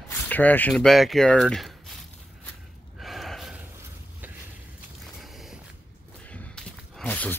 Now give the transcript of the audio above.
Trash in the backyard. House is